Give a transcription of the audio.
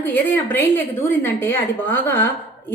ఏదైనా బ్రెయిన్ లేక దూరిందంటే అది బాగా.